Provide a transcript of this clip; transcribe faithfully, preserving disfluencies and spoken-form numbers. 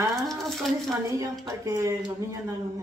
Ah, son esos anillos para que los niños andan.